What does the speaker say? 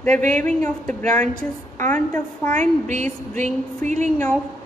The waving of the branches and the fine breeze bring feeling of